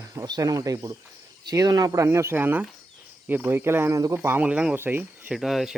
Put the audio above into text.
వస్తూనే ఉంటాయి. ఇప్పుడు సీదు ఉన్నప్పుడు అన్నీ వస్తాయన్న. ఇక గొయ్యికలు అనేందుకు పాములు ఇలా వస్తాయి.